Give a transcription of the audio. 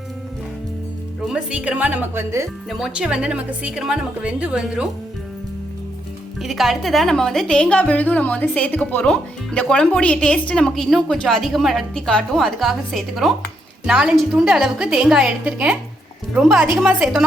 ரொம்ப சீக்கிரமாக நமக்கு வந்து இந்த மொச்சை வந்து நமக்கு சீக்கிரமாக நமக்கு வெந்து வந்துடும். இதுக்கு அடுத்ததாக நம்ம வந்து தேங்காய் விழுதும் நம்ம வந்து சேர்த்துக்க போகிறோம். இந்த குழம்போடைய டேஸ்ட்டு நமக்கு இன்னும் கொஞ்சம் அதிகமாக அழுத்தி காட்டும், அதுக்காக சேர்த்துக்கிறோம். 4-5 துண்டு அளவுக்கு தேங்காய் எடுத்திருக்கேன். ரொம்ப அதிகமாக சேர்த்தோம்னா